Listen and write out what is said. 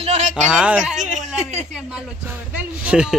Ajá. Sí, es malo, chover.